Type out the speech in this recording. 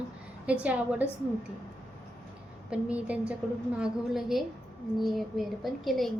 ह्याची आवडच नव्हती, पण मी त्यांच्याकडून मागवलं हे आणि वेअर पण केलं एक.